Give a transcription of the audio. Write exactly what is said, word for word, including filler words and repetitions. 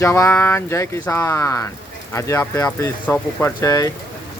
જવાન, જય કિસાન. આજે આપણે આપણી શોપ ઉપર છે.